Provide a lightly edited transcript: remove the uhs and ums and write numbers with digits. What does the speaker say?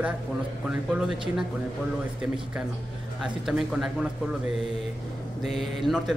Con el pueblo de China, con el pueblo mexicano, así también con algunos pueblos del norte.